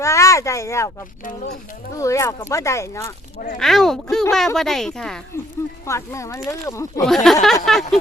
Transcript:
ว่าได้แล้วก็รู้แล้วก็บ่ได้เนาะ เอ้าคือว่าบ่ได้ค่ะ หอดมือมันลืม